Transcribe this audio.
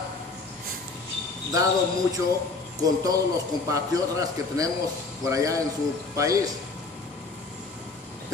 Dado mucho con todos los compatriotas que tenemos por allá en su país.